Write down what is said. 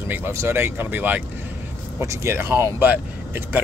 and meatloaf, so it ain't going to be like what you get at home, but it's better.